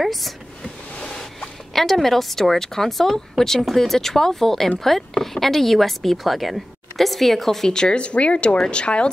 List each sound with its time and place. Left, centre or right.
0.0 s speech: centre
1.7 s speech: centre
7.7 s speech: left